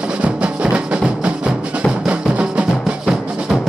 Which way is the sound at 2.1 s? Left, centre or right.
Right.